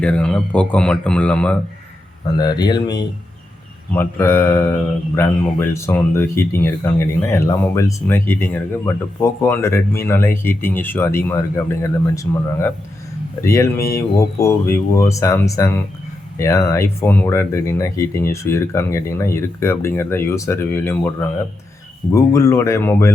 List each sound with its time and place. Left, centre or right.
0.0 s speech: centre
2.4 s speech: centre